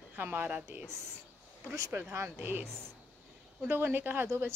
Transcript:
हमारा देश, पुरुष प्रधान देश। उन लोगों ने कहा दो।